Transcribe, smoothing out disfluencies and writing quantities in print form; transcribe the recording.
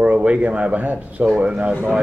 Away game I ever had. So, and I have no